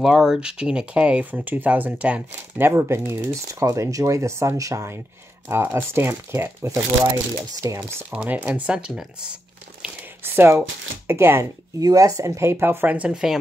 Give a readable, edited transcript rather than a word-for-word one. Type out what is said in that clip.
Large Gina K from 2010, never been used, called Enjoy the Sunshine, a stamp kit with a variety of stamps on it and sentiments. So, again, U.S. and PayPal friends and family.